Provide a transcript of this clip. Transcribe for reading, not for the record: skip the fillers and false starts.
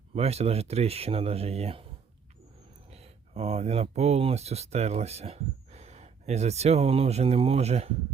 Бачите, навіть тріщина даже є. От, вона повністю стерлася. І за цього воно вже не може.